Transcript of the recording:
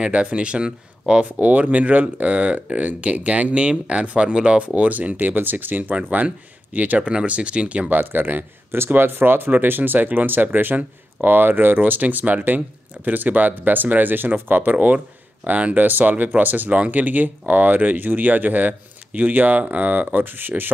Definition of ore mineral, gangue name and formula of ores in table 16.1, ये chapter number 16 की हम बात कर रहे हैं। फिर उसके बाद froth flotation, cyclone separation और रोस्टिंग स्मेल्टिंग, फिर उसके बाद bessemerization of copper ore and Solvay process long के लिए, और यूरिया जो है, यूरिया और।